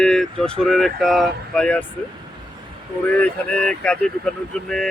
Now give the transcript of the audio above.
যশোরের একটা ভাই আসছে, তোরে এখানে কাজে ঢুকানোর জন্য।